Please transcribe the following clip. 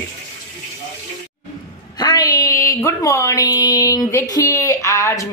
Hi, good morning. देखिए आज।